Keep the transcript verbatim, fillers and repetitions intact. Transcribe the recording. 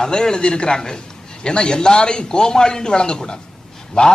கதை எழுதியிருக்கிறாங்க. ஏன்னா எல்லாரையும் கோமாளின்னு வழங்கக்கூடாது.